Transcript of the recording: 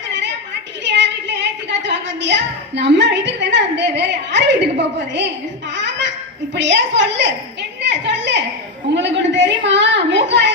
நிறைய மாட்டிக்கிட்டு என் வீட்டுல ஏசி காத்து வாங்க வந்தியா? நம்ம வீட்டுக்கு தானே வந்தேன், வேற யார் வீட்டுக்கு போக போறேன்? ஆமா, இப்படியே சொல்லு. என்ன சொல்லு? உங்களுக்கு ஒண்ணு தெரியுமா? மூக்கா.